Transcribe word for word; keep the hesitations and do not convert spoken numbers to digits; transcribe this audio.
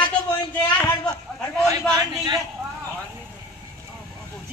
तो पॉइंट है यार, हर हर बॉल बाहर नहीं है।